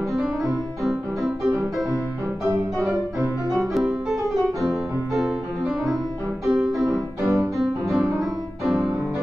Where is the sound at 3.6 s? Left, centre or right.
Centre.